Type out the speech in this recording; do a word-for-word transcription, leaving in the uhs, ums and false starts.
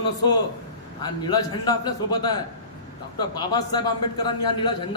असो, हा निळा झेंडा आपल्या सोबत आहे. डॉक्टर बाबासाहेब आंबेडकरांनी हा निळा झेंडा.